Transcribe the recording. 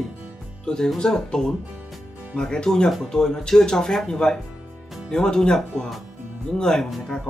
Tôi thấy cũng rất là tốn, mà cái thu nhập của tôi nó chưa cho phép như vậy. Nếu mà thu nhập của những người mà người ta có.